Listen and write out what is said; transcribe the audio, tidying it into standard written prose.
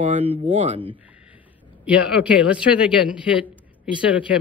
1, 1. Yeah, okay, let's try that again. Hit reset. Okay,